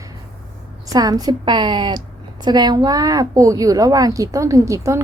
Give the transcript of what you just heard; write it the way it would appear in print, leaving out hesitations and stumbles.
38 แสดงว่าปลูกอยู่ระหว่างกี่ต้นถึงกี่ต้น